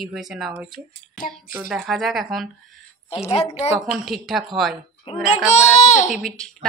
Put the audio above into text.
হয়েছে না হয়েছে। তো দেখা যাক এখন টিভি কখন ঠিকঠাক হয়। এবার একা ঘরে আছি তো টিভি ঠিক।